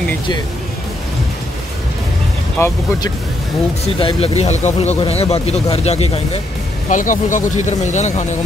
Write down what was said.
नीचे। अब कुछ भूख सी टाइप लग रही है, हल्का फुल्का कुछ खाएंगे, बाकी तो घर जाके खाएंगे। हल्का फुल्का कुछ इधर मिल जाए ना खाने को।